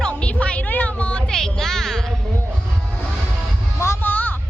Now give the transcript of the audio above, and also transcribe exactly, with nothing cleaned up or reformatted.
นมมีไฟด้วยอะโมเจ๋งอะ มอมอ